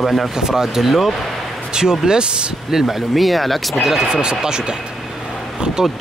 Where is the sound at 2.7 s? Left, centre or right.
Centre.